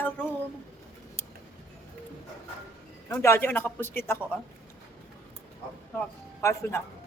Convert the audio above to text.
Room. Nung daddy, oh, nakapuslit ako, ah. Oh, kaso na.